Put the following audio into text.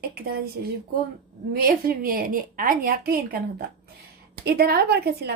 متأكدة غادي تعجبكم 100%، يعني عن يقين كنهضر. إذا على بركة الله.